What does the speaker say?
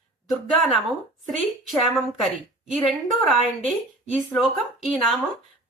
దుర్గానామం శ్రీ క్షేమంకరి, ఈ రెండు రాయండి. ఈ శ్లోకం, ఈ నామం.